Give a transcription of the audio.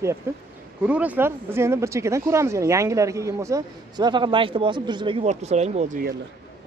Deyapti. Ko'raverasizlar, biz endi bir chekkadan ko'ramiz yana yangilari kelgan bo'lsa, sizlar faqat laykni bosib, друзья larga yuborib tursalaring bo'ldi, jigarlar.